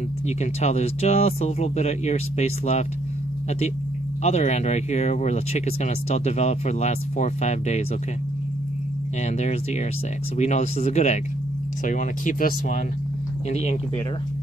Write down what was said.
You can tell there's just a little bit of air space left at the other end right here where the chick is going to still develop for the last 4 or 5 days, okay? And there's the air sac. So we know this is a good egg. So you want to keep this one in the incubator.